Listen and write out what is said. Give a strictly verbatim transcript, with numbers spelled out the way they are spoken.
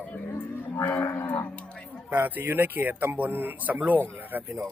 น่าจะอยู่ในเขตตำบลสำโรงนะครับพี่น้อง